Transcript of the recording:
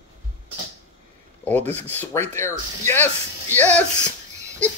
Oh, this is right there. Yes! Yes!